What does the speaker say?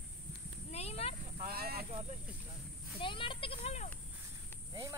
Neymar, Neymar থেকে ভালো। Neymar.